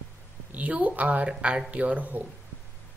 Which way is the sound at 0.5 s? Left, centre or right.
Right.